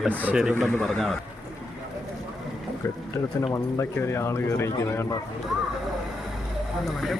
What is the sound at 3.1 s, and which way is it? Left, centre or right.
Speech, left.